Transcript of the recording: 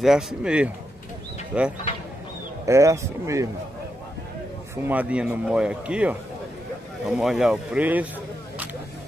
É assim mesmo, certo? É assim mesmo. Fumadinha no mói aqui, ó. Vamos olhar o preço.